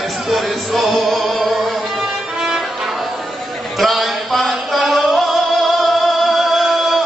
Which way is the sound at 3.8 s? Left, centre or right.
Centre.